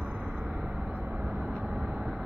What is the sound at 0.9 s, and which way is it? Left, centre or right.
Vehicle, right.